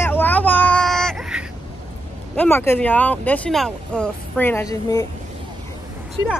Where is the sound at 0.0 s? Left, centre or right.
Centre.